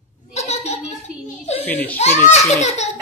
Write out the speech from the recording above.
Finish, finish. Finish, finish, finish.